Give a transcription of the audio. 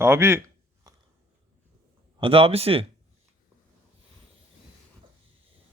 Abi. Hadi abisi.